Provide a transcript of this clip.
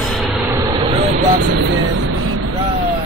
Real boxing fans, we grind.